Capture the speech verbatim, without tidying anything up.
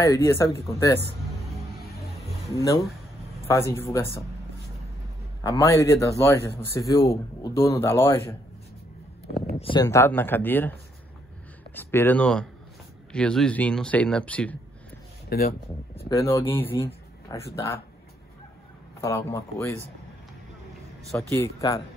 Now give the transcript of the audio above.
Maioria, sabe o que acontece? Não fazem divulgação. A maioria das lojas, você vê o, o dono da loja sentado na cadeira, esperando Jesus vir, não sei, não é possível. Entendeu? Esperando alguém vir ajudar, falar alguma coisa. Só que, cara,